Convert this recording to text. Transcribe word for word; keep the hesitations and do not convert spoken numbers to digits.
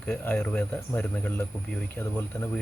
ആയുർവേദ മരുന്നുകളിലൊക്കെ ഉപയോഗിക്കുക. അതുപോലെ തന്നെ.